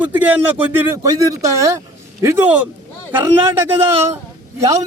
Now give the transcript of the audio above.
ಕುತ್ತಿಗೆಯನ್ನು ಕೊಯ್ದಿರ್ತಾರೆ. ಇದು ಕರ್ನಾಟಕದ ಯಾವುದೇ.